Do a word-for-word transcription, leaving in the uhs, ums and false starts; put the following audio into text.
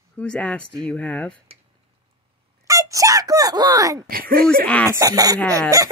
Whose ass do you have? A chocolate one! Whose ass do you have?